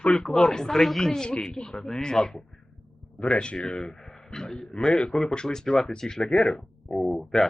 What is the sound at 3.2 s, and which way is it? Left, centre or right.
Speech, left.